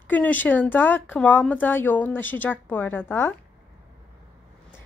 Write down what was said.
Gün ışığında kıvamı da yoğunlaşacak bu arada.